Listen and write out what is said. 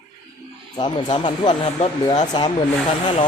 33,000ถ้วนนะครับลดเหลือ 31,500